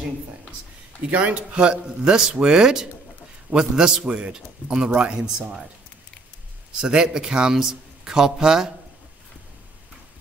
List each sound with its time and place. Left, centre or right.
1.1 s a man's voice: right
4.0 s a man's voice: right
6.8 s a man's voice: centre